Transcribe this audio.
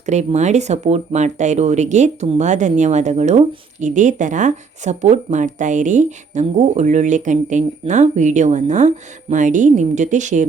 Subscribe ಮಾಡಿ support ಮಾಡ್ತಾ ಇರೋರಿಗೆ ತುಂಬ ಧನ್ಯವಾದಗಳು. ಇದೇ ಥರ ಸಪೋರ್ಟ್ ಮಾಡ್ತಾಯಿರಿ. ನನಗೂ ಒಳ್ಳೊಳ್ಳೆ ಕಂಟೆಂಟ್ನ ವೀಡಿಯೋವನ್ನು ಮಾಡಿ ನಿಮ್ಮ ಜೊತೆ ಶೇರ್.